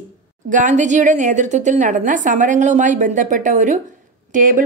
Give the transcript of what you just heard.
ഗാന്ധിജിയുടെ നേതൃത്വത്തിൽ നടന്ന സമരങ്ങളുമായി ബന്ധപ്പെട്ട ഒരു ടേബിൾ.